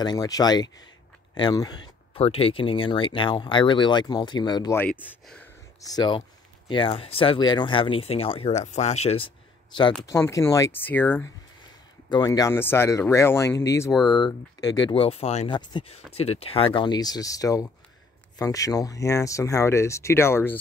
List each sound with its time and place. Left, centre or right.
0.0 s speech: centre
4.9 s speech: centre
5.8 s speech: centre
10.0 s speech: centre
13.9 s speech: centre
14.2 s speech: centre